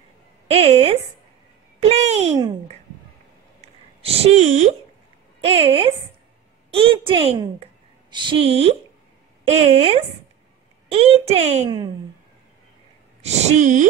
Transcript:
is playing. She is eating. She is eating. She